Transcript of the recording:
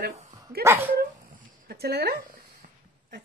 गरम गरम। अच्छा लग रहा है।